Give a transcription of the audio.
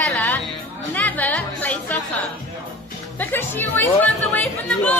Bella never plays soccer because she always runs away from the ball.